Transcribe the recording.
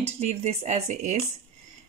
To leave this as it is.